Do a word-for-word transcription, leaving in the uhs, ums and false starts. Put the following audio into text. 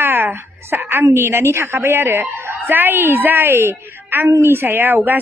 आं नेनानै थाखाबाय आरो जाय जाय आंनि सायाव।